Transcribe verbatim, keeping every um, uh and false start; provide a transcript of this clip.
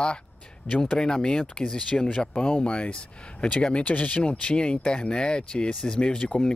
De um treinamento que existia no Japão, mas antigamente a gente não tinha internet, esses meios de comunicação.